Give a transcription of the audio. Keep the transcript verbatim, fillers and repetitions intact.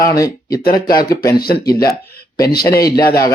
ഇത്തരക്കാർക്ക് പെൻഷൻ ഇല്ല, പെൻഷനേ ഇല്ലാതാകാൻ.